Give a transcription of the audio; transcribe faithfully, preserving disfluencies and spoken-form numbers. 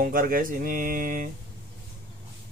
Bongkar guys, ini.